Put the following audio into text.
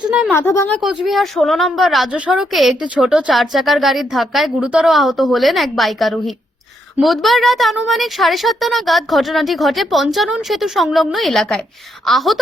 ঘটনায় মাথাভাঙ্গা কোচবিহার 16 নম্বর রাজ্য সড়কে একটি ছোট চার চাকার গাড়ির ধাক্কায় গুরুতর আহত হলেন এক বাইক আরোহী। বুধবার রাত আনুমানিক 7:30 নাগাদ ঘটনাটি ঘটে পঞ্চানন সেতু সংলগ্ন এলাকায়। আহত